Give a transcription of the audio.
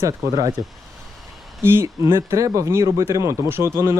Квадратів. І не треба в ній робити ремонт, тому що от вони.